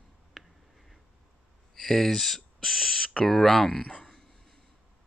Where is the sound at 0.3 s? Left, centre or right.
Centre.